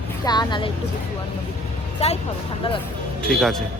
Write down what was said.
চা নালে একটু কিছু অন্য কিছু। চাই খাবো, ঠান্ডা লাগছে। ঠিক আছে।